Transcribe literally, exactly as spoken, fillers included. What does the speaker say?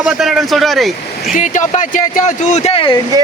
சொல்றாரு.